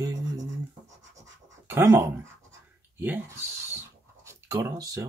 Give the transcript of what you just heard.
Come on. Yes. Got ourselves.